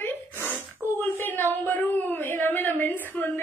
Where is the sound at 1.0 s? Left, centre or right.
Left.